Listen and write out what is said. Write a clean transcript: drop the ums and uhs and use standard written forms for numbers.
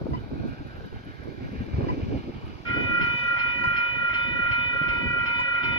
(no speech)